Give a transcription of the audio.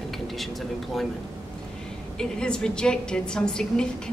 And conditions of employment. It has rejected some significant